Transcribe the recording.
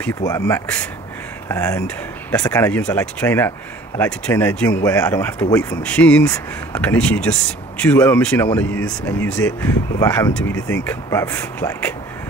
People at max, and that's the kind of gyms I like to train at. I like to train at a gym where I don't have to wait for machines. I can literally just choose whatever machine I want to use and use it without having to really think, bruv, like,